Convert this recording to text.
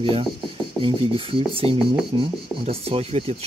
Wir irgendwie gefühlt 10 Minuten und das Zeug wird jetzt